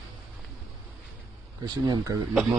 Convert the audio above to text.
Касяненко відмовляється.